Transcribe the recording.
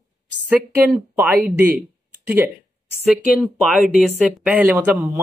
Second पाई day, ठीक है, second पाई day से पहले मतलब।